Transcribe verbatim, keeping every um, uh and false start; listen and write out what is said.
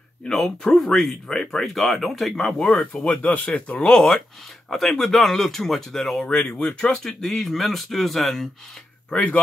You know, proofread. Right? Praise God. Don't take my word for what thus saith the Lord. I think we've done a little too much of that already. We've trusted these ministers and praise God.